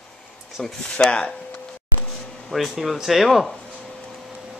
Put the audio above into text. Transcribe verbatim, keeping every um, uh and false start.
'Cause I'm fat. What do you think of the table?